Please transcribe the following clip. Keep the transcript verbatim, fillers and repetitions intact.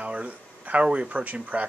Or how are we approaching practice?